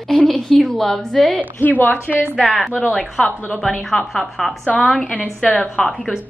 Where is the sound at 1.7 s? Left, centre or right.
Left.